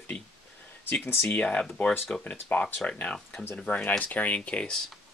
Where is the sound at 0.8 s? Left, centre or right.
Left.